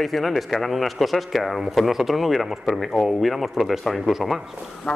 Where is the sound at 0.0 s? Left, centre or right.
Centre.